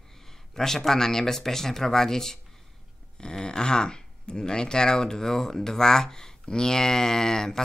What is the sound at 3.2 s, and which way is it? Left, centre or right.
Speech, left.